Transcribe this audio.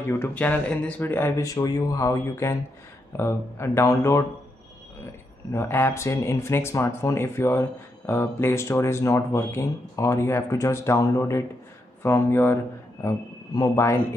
YouTube channel. In this video I will show you how you can download apps in Infinix smartphone if your Play Store is not working, or you have to just download it from your mobile.